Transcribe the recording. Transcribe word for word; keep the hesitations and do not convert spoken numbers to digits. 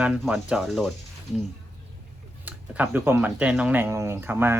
อนบ่อนจอดรถอืม ขับด้วยความมั่นใจน้องแหน่งน้องแหน่งเข้ามา